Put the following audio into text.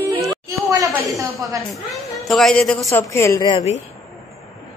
तो गाइस ये देखो सब खेल रहे हैं अभी।